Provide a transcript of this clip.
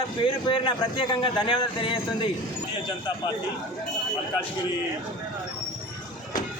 పేరు పేరున ప్రత్యేకంగా ధన్యవాదాలు తెలియజేస్తుంది. భారతీయ జనతా పార్టీ మల్కాజ్గిరి.